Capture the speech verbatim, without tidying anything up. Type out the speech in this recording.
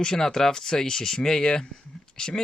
Się na trawce i się śmieje. Śmieje.